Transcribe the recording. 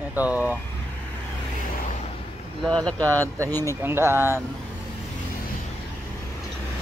Ito. Lalakad, tahimik ang daan.